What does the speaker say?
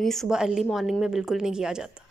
सुबह early morning में बिल्कुल नहीं किया जाता।